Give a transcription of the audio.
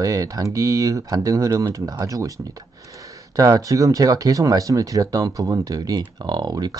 단기 반등 흐름은 좀 나와주고 있습니다. 자, 지금 제가 계속 말씀을 드렸던 부분들이 우리